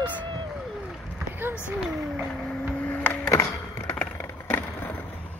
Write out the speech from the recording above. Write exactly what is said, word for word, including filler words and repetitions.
Here comes.